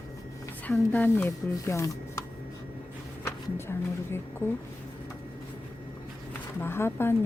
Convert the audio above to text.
상단 예불경 잘 모르겠고, 마하반